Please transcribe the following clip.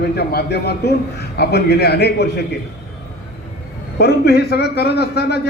माध्यमातून आपण गेले अनेक वर्ष केले. परंतु हे सगळं करत असताना जे